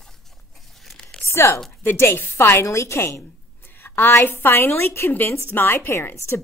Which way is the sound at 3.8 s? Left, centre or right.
Left.